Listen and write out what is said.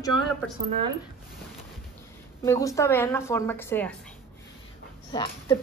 Yo en lo personal me gusta, vean la forma que se hace. O sea, te